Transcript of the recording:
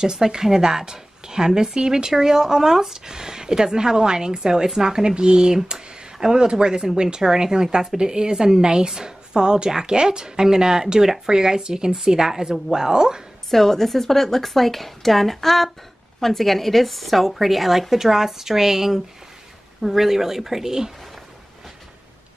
Just like kind of that canvasy material almost. It doesn't have a lining, so it's not gonna be, I won't be able to wear this in winter or anything like that, but it is a nice fall jacket. I'm gonna do it up for you guys so you can see that as well. So this is what it looks like done up. Once again, it is so pretty. I like the drawstring. Really, really pretty.